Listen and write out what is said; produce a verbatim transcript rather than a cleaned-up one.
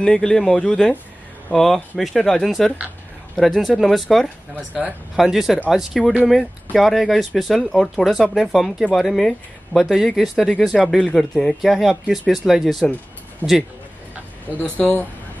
के लिए मौजूद हैं mister Rajan sir. Rajan sir नमस्कार। नमस्कार। हाँ जी सर, आज की वीडियो में क्या रहेगा स्पेशल और थोड़ा सा अपने फर्म के बारे में बताइए, किस तरीके से आप डील करते हैं, क्या है आपकी स्पेशलाइजेशन। जी। तो दोस्तों,